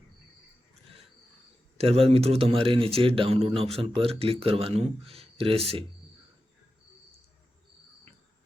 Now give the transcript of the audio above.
ત્યારબાદ મિત્રો, તમારે નીચે ડાઉનલોડના ઓપ્શન પર ક્લિક કરવાનું રહેશે.